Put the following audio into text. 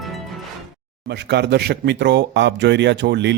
નમસ્કાર દર્શક મિત્રો, આપ જોઈ રહ્યા છો લીલી.